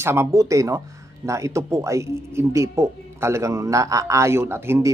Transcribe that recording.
Sa mabuti, no, na ito po ay hindi po talagang naaayon at hindi